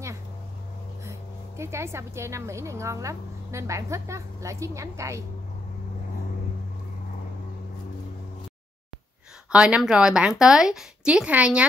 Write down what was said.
Nha. Cái trái sapoche Nam Mỹ này ngon lắm nên bạn thích đó, lại chiếc nhánh cây. Hồi năm rồi bạn tới chiết hai nhánh.